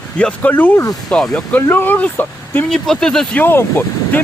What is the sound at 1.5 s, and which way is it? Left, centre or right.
Speech, left.